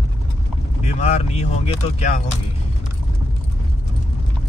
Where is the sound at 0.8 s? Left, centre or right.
Centre.